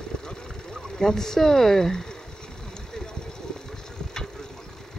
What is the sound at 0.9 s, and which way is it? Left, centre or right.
Speech, centre.